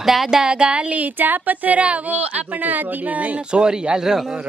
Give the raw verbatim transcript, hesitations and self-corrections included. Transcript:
દાદા ગાલી ચા પથરાવો આપણા દીવાન. સોરી, હાલ ર.